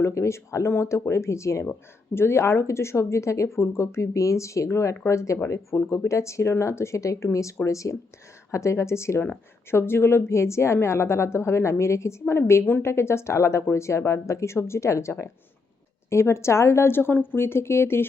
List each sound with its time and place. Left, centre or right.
0.0 s speech: left